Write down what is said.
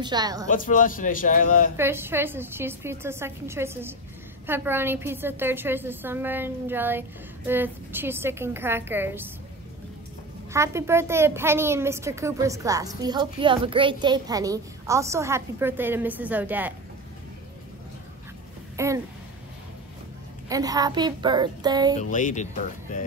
Shyla. What's for lunch today, Shyla? First choice is cheese pizza. Second choice is pepperoni pizza. Third choice is sunburn jelly with cheese stick and crackers. Happy birthday to Penny in Mr. Cooper's class. We hope you have a great day, Penny. Also, happy birthday to Mrs. Odette. And happy birthday. Belated birthday.